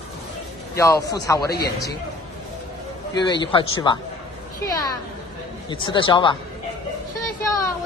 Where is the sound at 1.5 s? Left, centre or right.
Left.